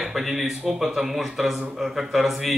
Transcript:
Поделились опытом, может, как-то развеять.